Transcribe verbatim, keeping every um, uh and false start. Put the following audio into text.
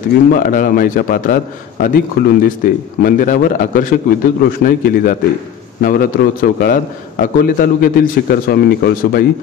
प्रतिबिंब आढळामाईच्या पात्रात अधिक खुलून दिसते. मंदिरावर आकर्षक विद्युत रोषणाई केली जाते. नवरात्रोत्सव काळात अकोले तालुक्यातील शिखर स्वामिनी कळसुबाई.